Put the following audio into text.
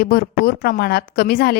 भरपूर प्रमाणात कमी झाले.